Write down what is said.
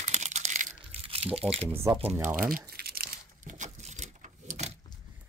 bo o tym zapomniałem.